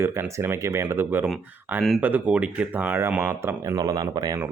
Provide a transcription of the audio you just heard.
തീർക്കാൻ സിനിമയ്ക്ക് വേണ്ടത് വെറും 50 കോടിക്ക് താഴെ മാത്രം എന്നുള്ളതാണ് പറയാനുള്ളത്.